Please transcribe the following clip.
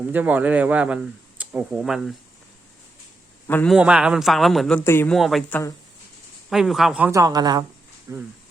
ผมจะบอกได้เลยว่ามัน โอ้โห มันมั่วมากครับมันฟังแล้วเหมือนดนตรีมั่วไปทั้ง ไม่มีความคล้องจองกันนะครับ